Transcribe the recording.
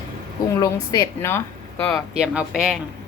กุ้งลงเสร็จเนาะก็เตรียมเอาแป้ง